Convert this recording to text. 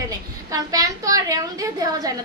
নেই, কারণ প্যান্ট তো আর রেয়ন দিয়ে দেওয়া যায় না।